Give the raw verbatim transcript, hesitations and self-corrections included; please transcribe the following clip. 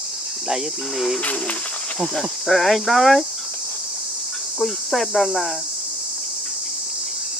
ដៃនេះ តែឯងដល់ហើយគួយសេតដល់ណា។